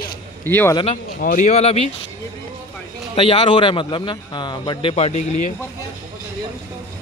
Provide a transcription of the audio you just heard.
ये वाला ना, और ये वाला भी तैयार हो रहा है मतलब ना, हाँ बर्थडे पार्टी के लिए।